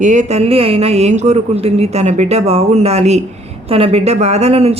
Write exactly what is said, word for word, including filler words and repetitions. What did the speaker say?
ఏ తల్లి అయినా ఏం కోరుకుంటుంది? తన బిడ్డ బాగుండాలి, తన బిడ్డ బాధల నుంచి.